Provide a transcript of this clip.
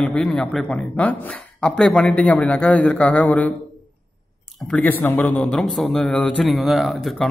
போய் நீங்கள் அப்ளை பண்ணிக்கணும். அப்ளை பண்ணிட்டீங்க அப்படின்னாக்கா இதற்காக ஒரு அப்ளிகேஷன் நம்பர் வந்து வந்துடும். ஸோ வந்து அதை வச்சு நீங்கள் வந்து இதற்கான